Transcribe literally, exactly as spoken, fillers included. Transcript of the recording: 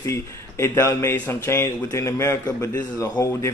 It does make some change within America, but this is a whole different.